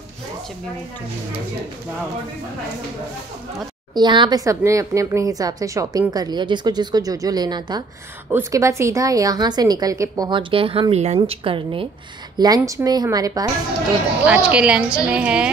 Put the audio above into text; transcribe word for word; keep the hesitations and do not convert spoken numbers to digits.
यहाँ पे सबने अपने अपने हिसाब से शॉपिंग कर लिया, जिसको जिसको जो जो लेना था। उसके बाद सीधा यहाँ से निकल के पहुँच गए हम लंच करने। लंच में हमारे पास तो आज के लंच में है।